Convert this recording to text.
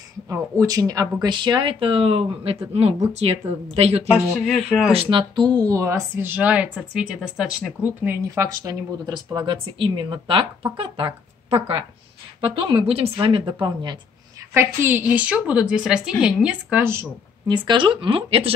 Очень обогащает этот, ну, букет, дает ему Освежает. Пышноту, освежает, соцветия достаточно крупные. Не факт, что они будут располагаться именно так. Пока так, пока. Потом мы будем с вами дополнять. Какие еще будут здесь растения, не скажу. Не скажу, ну, это же.